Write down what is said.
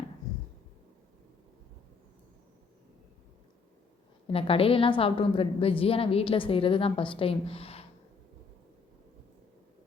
இந்த கடையிலலாம் சாப்பிட்ருவோம் ப்ரெட் பஜ்ஜி, ஆனால் வீட்டில் செய்கிறது தான் ஃபஸ்ட் டைம்.